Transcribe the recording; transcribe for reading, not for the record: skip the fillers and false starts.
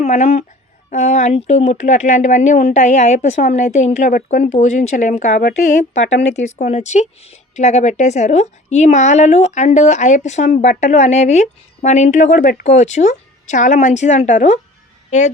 మనం అంటు ముట్లు అట్లాంటివన్నీ ఉంటాయి. అయ్యప్ప స్వామిని అయితే ఇంట్లో పెట్టుకొని పూజించలేము కాబట్టి పటంని తీసుకొని వచ్చి ఇట్లాగా పెట్టేశారు. ఈ మాలలు అండ్ అయ్యప్ప స్వామి బట్టలు అనేవి మన ఇంట్లో కూడా పెట్టుకోవచ్చు, చాలా మంచిది అంటారు.